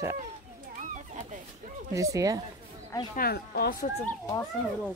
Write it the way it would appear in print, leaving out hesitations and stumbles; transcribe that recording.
Did you see it? I found all sorts of awesome little.